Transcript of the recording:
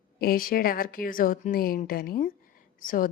ఏ shade ఎవరికి use అవుతుంది ఏంటని. సో.